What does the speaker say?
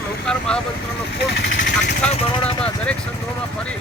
નવકાર મહામંત્રનો કુંભ આખા બરોડામાં દરેક સંઘોમાં ફરી.